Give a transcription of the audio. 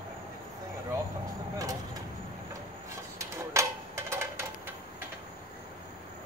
Get the thing under, I'll come to the middle. Support it.